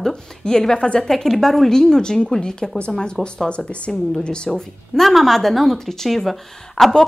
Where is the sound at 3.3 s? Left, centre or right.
Left.